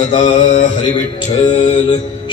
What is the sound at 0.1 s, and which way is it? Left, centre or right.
Mantra, left.